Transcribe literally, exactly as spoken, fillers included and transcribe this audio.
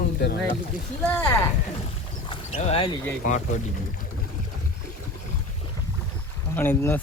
હવે હાલી જાય. પાંઠ વડી ગયું. પાણી જ નથી.